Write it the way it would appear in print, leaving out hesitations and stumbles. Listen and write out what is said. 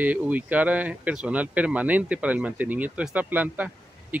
Ubicar personal permanente para el mantenimiento de esta planta. Y